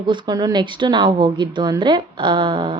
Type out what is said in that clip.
ಮುಗಿಸ್ಕೊಂಡು ನೆಕ್ಸ್ಟು ನಾವು ಹೋಗಿದ್ದು ಅಂದರೆ.